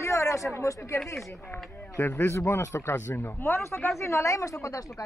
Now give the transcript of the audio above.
Πολύ ωραίος αριθμός που κερδίζει. Κερδίζει μόνο στο καζίνο. Μόνο στο καζίνο, αλλά είμαστε κοντά στο καζίνο.